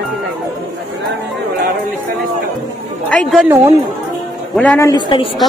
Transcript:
Ay, ganun. Wala nang lista-lista.